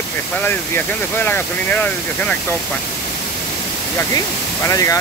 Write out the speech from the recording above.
Está la desviación después de la gasolinera, la desviación a Actopan. Y aquí van a llegar.